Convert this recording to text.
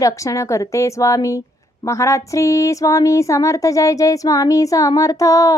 रक्षण करते स्वामी. महाराज श्री स्वामी समर्थ, जय जय स्वामी समर्थ.